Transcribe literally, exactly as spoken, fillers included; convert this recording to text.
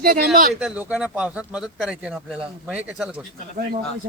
इथं लोकांना पावसात मदत करायची आहे ना आपल्याला, मग हे कशाला गोष्ट?